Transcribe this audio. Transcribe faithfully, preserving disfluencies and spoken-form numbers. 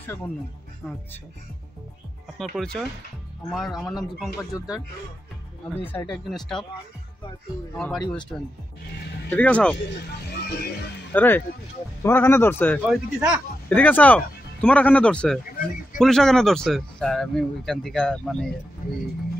পণ্য। আচ্ছা, আপনার পরিচয়? আমার আমার নাম দীপঙ্কর জোদ্দার, আমি সাইটে একজন স্টাফ, আমার বাড়ি ওয়েস্ট বেঙ্গল। এদিকে চাও, আরে তোমার এখানে ধরছে, এদিকে চাও, তোমার এখানে ধরছে, পুলিশ এখানে ধরছে। স্যার, আমি ওইখান থেকে মানে ওই।